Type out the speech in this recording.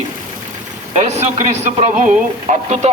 యేసుక్రీస్తు ప్రభు అద్భుత.